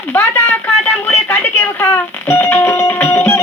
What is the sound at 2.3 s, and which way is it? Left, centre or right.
Music, left.